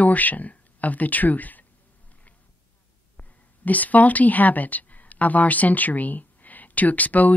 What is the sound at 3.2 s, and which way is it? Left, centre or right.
Speech, left.